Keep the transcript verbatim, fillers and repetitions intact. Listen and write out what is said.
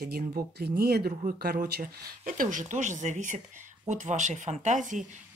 Один бок длиннее, другой короче. Это уже тоже зависит от вашей фантазии.